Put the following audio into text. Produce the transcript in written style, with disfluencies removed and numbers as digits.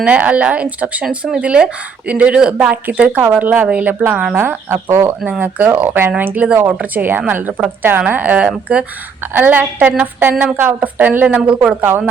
എല്ലാ ഇൻസ്ട്രക്ഷൻസും ഇതിന്റെ ഒരു ബാക്കിലത്തെ ഒരു കവറിൽ അവൈലബിൾ ആണ്. അപ്പോൾ നിങ്ങൾക്ക് വേണമെങ്കിൽ ഇത് ഓർഡർ ചെയ്യാം. നല്ലൊരു പ്രൊഡക്റ്റാണ്. നമുക്ക് നല്ല 10 ഓഫ് 10 നമുക്ക് ഔട്ട് ഓഫ് 10-ൽ നമുക്ക് കൊടുക്കാവുന്ന.